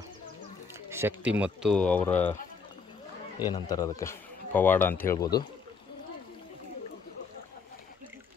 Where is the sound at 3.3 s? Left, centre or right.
Centre.